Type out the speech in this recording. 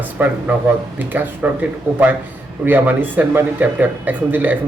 Transfer, Nagad, bKash, Rocket, Upay, Ria money, send money, tap tap এখন দিলে এখন।